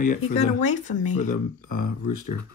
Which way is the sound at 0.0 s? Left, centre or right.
Centre.